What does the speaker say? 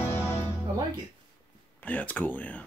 I like it. Yeah, it's cool, yeah.